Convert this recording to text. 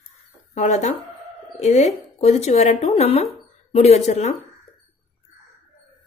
அவ்வளோதான். இது கொதிச்சு வரட்டும், நம்ம மூடி வச்சிடலாம்.